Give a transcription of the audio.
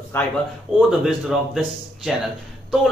Subscriber or the visitor of this channel. तो।